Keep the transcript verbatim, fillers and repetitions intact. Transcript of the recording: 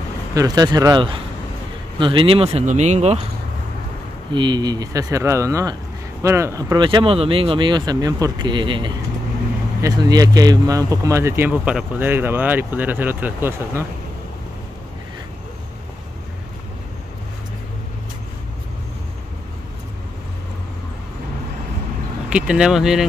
Pero está cerrado. Nos vinimos en domingo y está cerrado, ¿no? Bueno, aprovechamos domingo, amigos, también porque es un día que hay un poco más de tiempo para poder grabar y poder hacer otras cosas, ¿no? Aquí tenemos, miren,